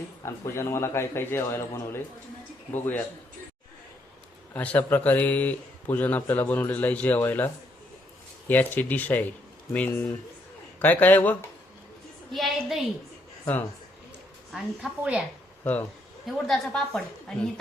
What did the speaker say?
आणि पूजानं मला काय काय जेवायला बनवलंय बघूयात. अशा प्रकारे पूजन आपल्याला बनवलेलं आहे जेवायला. याची डिश आहे मेन. काय काय आहे व? ही आहे दही आणि थापोळ्या. हे उडदाचा पापड आणि ही.